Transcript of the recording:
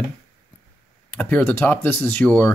Up here at the top, this is your